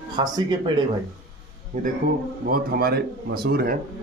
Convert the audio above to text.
हांसी के पेड़े भाई, ये देखो बहुत हमारे मशहूर हैं।